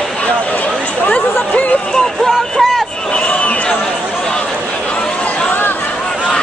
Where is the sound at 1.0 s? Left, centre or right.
Left.